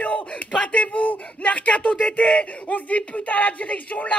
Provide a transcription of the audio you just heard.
Battez-vous, mercato d'été, on se dit putain la direction là.